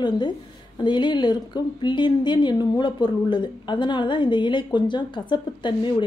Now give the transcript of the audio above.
வந்து அந்த இலையில் இருக்கும் பில்லிந்தின் என்னும் மூலப்பொருள் உள்ளது. அதனால தான் இந்த இலை கொஞ்சம் கசப்புத்தன்மை உடைய.